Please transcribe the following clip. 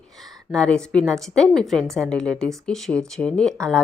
నా రెసిపీ నచ్చితే మీ friends and రిలేటివ్స్కి షేర్ చేయండి. అలా.